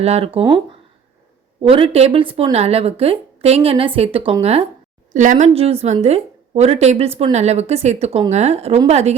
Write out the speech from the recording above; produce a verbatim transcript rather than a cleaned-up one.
நல்லாயிருக்கும். ஒரு table spoon அளவுக்கு தேங்காய் எண்ணெய் சேர்த்துக்கோங்க. லெமன் ஜூஸ் வந்து ஒரு டேபிள் ஸ்பூன் அளவுக்கு சேர்த்துக்கோங்க. ரொம்ப அதிக.